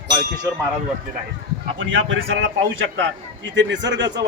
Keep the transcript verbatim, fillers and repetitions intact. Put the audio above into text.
वाळकेश्वर महाराज वसलेला आहे. आपण या परिसराला पाहू शकता की इथे निसर्गाचं.